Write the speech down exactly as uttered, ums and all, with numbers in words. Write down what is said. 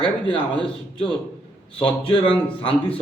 আগামী দিনে আমাদের স্বচ্ছ স্বচ্ছ এবং শান্তি।